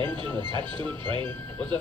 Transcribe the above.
Engine attached to a train was a